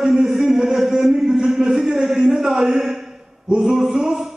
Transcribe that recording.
Neslin hedeflerini küçültmesi gerektiğine dair huzursuz.